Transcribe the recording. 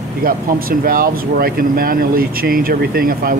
You got pumps and valves where I can manually change everything if I